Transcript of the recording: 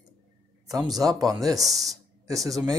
Thumbs up on this. This is amazing.